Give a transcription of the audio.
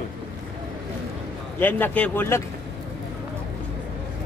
لأن كيقول لك.